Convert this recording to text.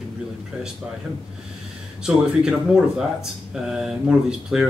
Really impressed by him. So if we can have more of that, more of these players.